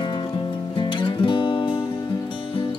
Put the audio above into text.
(no speech)